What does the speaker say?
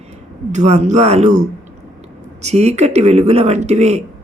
ద్వంద్వాలు చీకటి వెలుగుల వంటివే.